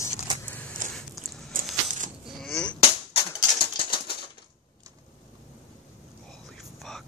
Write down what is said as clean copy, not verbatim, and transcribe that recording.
Holy fuck.